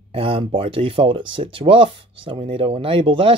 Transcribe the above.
By default, it's set to off, so we need to enable that.